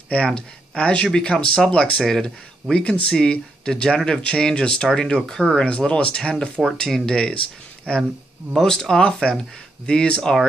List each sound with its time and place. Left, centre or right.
0.1 s speech: left